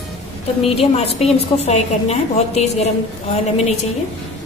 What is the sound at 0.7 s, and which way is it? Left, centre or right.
A woman's voice, left.